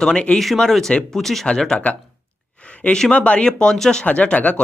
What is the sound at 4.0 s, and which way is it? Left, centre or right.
Speech, left.